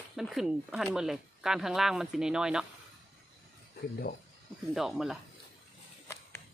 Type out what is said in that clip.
มันขึ้นหันหมดเลย ก้านข้างล่างมันสิน้อยๆ เนาะ ขึ้นดอก มันขึ้นดอกหมดละ